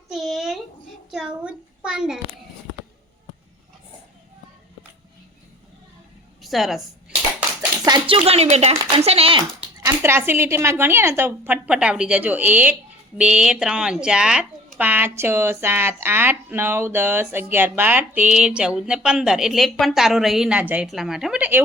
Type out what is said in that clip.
13, 14, 15. સરસ, સાચું ગણ્યું બેટા. પણ છે ને, આમ ત્રાસી લીટીમાં ગણીએ ને તો ફટફટ આવડી જાય. જો, 1, 2, 3, 4, 5, 6, 7, 8, 9, 10, 11, 12, 13, 14 ને 15. એટલે એક પણ તારો રહી ના જાય એટલા માટે બેટા એવું.